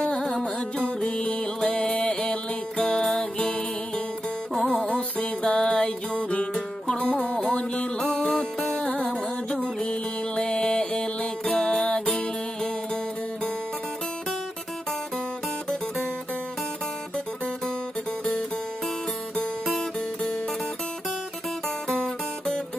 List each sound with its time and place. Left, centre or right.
0.8 s music: left
4.8 s music: left